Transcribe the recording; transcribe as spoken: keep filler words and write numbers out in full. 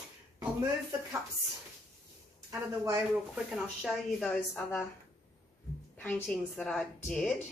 I'll move the cups out of the way real quick and I'll show you those other paintings that I did.